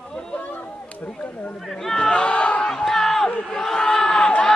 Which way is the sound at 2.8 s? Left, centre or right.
Centre.